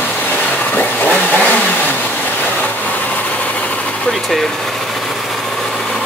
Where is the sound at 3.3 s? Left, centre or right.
Left.